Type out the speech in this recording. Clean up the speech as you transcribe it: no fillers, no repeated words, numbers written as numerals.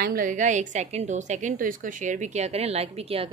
Time लगेगा, 1 second 2 second, तो इसको शेयर भी किया करें, लाइक भी किया करें।